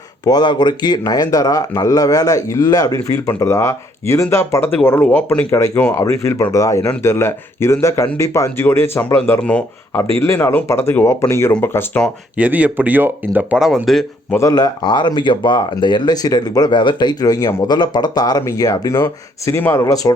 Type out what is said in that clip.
போதா குறைக்கு நயன்தாரா நல்ல வேலை இல்லை அப்படின்னு ஃபீல் பண்ணுறதா, இருந்தால் படத்துக்கு ஓரளவு ஓப்பனிங் கிடைக்கும் அப்படின்னு ஃபீல் பண்ணுறதா என்னன்னு தெரில. இருந்தால் கண்டிப்பாக 5 கோடியே சம்பளம் தரணும். அப்படி இல்லைனாலும் படத்துக்கு ஓப்பனிங் ரொம்ப கஷ்டம். எது எப்படியோ இந்த படம் வந்து முதல்ல ஆரம்பிக்கப்பா, இந்த எல்ஐசி டைட்டிலுக்கு போல வேறு ஏதாவது டைட்டில் வைங்க, முதல்ல படத்தை ஆரம்பிங்க அப்படின்னு சினிமாவர்களாக.